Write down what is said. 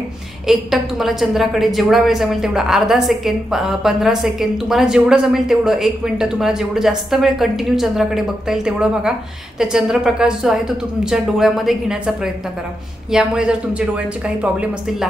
एकटक तुम्हाला चंद्राकडे जेवढा वेळ जमेल तेवढा, अर्धा सेकंड, 15 सेकंड, तुम्हाला जेवढं जमेल तेवढं, 1 मिनटं, तुम्हाला जेवढं जास्त वेळ कंटिन्यू चंद्राकडे बघता येईल तेवढं बघा. त्या चंद्रप्रकाश जो आहे तो तुमच्या डोळ्यामध्ये घेण्याचा प्रयत्न करा. यामुळे जर तुमच्या डोळ्यांचे काही प्रॉब्लेम असतील,